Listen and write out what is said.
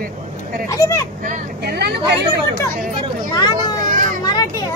ಕಲಿಬೇಕು. ನಾನು ಮರಾಠಿ.